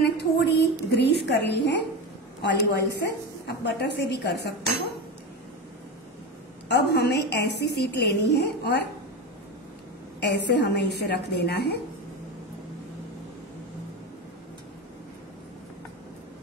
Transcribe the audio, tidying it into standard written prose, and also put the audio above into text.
मैंने थोड़ी ग्रीस कर ली है ऑलिव ऑयल से, आप बटर से भी कर सकते हो। अब हमें ऐसी सीट लेनी है और ऐसे हमें इसे रख देना है।